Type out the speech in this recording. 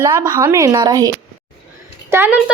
लाभ हा मिळणार आहे. त्यानंतर.